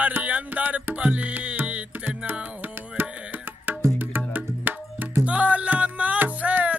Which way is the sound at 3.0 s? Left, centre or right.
Right.